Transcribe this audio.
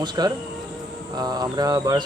নমস্কার, আমরা।